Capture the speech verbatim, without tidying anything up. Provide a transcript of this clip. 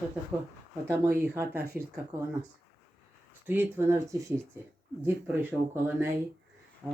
Отако, ота моя хата, а фіртка коло нас. Стоїть вона в цій фіртці. Дід пройшов коло неї.